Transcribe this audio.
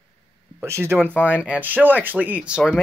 But she's doing fine, and she'll actually eat, so I may